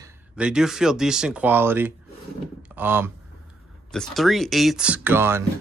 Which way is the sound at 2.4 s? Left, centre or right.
Centre.